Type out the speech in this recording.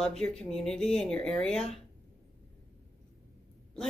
Love your community and your area? Let